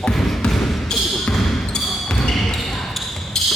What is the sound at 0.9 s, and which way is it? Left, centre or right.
Basketball bounce, centre.